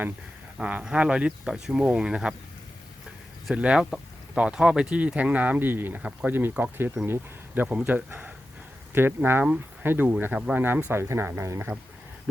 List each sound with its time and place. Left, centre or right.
0.6 s speech: centre
3.5 s speech: centre
6.0 s speech: centre
7.7 s speech: centre
7.9 s speech: right
10.3 s speech: centre
10.6 s speech: right
10.9 s speech: right